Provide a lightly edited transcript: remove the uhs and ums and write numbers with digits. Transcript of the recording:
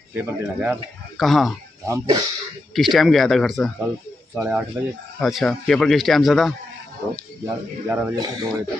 Paper देने गया था। कहाँ? धामपुर। किस टाइम गया था घर से? कल 8:30 बजे। अच्छा, पेपर किस टाइम से था? तो 11 बजे से 2 बजे तक।